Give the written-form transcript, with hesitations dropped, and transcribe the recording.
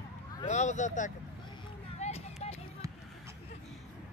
Браво за атаката!